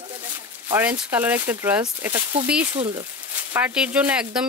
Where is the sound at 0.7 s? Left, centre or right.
Centre.